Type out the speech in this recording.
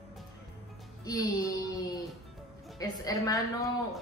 Y es hermano.